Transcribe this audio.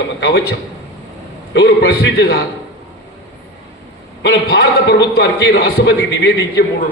కవచం. ఎవరు ప్రశ్నించదా? మన భారత ప్రభుత్వానికి రాష్ట్రపతికి నివేదించి 3